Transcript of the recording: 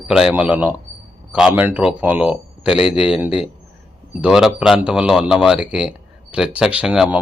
అభిప్రాయములను comment రూపంలో తెలియజేయండి. దూర ప్రాంతంలో ఉన్నవారికి ప్రత్యక్షంగా.